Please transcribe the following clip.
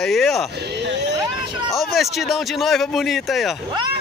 Aí, ó. Ó o vestidão de noiva bonito aí, ó.